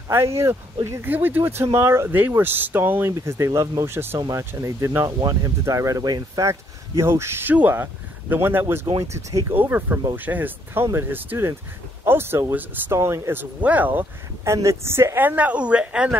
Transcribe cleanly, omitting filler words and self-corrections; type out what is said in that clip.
Can we do it tomorrow? They were stalling because they loved Moshe so much and they did not want him to die right away. In fact, Yehoshua, the one that was going to take over from Moshe, his Talmud, his student, also was stalling as well. And the Tze'ena Ure'ena